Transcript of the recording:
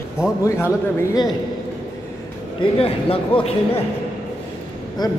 बहुत बुरी हालत है भैया, ठीक है, लखवा खेल है। अगर।